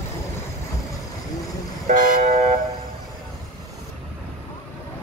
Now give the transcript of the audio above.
(no speech)